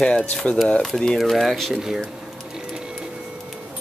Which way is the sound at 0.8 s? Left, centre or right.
Centre.